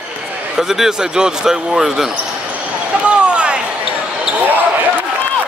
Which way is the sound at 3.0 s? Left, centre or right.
Right.